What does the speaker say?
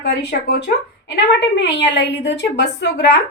કરી શકો છો. એના માટે મેં અહીંયા લઈ લીધો છે 200 ગ્રામ.